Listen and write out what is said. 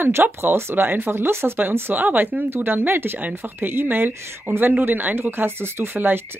Einen Job brauchst oder einfach Lust hast, bei uns zu arbeiten, du, dann melde dich einfach per E-Mail. Und wenn du den Eindruck hast, dass du vielleicht